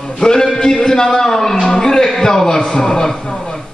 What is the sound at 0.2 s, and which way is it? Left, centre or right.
Music, left.